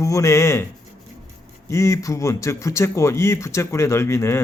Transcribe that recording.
부분에 이 부분, 즉 부채꼴, 이 부채꼴의 넓이는